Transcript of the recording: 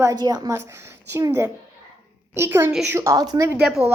Acı yapmaz. Şimdi ilk önce şu altında bir depo var.